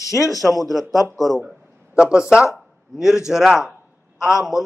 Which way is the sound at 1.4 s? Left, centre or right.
Centre.